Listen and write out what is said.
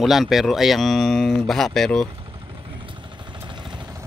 Ulan pero ay ang baha pero.